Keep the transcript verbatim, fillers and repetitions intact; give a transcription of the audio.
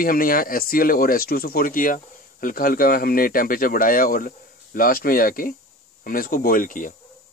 हमने यहाँ H C L और H two S O four किया, हल्का हल्का हमने टेम्परेचर बढ़ाया और लास्ट में जाके हमने इसको बॉईल किया।